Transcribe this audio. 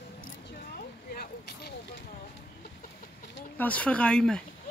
Dat is verruimen.